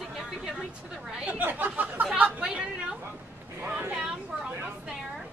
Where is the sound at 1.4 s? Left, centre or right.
Right.